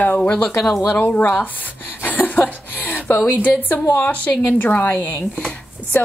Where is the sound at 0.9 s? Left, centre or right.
Left.